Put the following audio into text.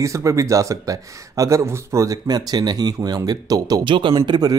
20 रुपए भी जा सकता है अगर उस प्रोजेक्ट में अच्छे नहीं हुए होंगे तो। जो कमेंट्री पर।